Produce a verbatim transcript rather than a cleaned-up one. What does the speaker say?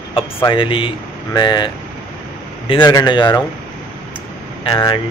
अब फाइनली मैं डिनर करने जा रहा हूँ। एंड।